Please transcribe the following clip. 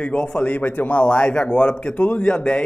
Igual eu falei, vai ter uma live agora, porque todo dia 10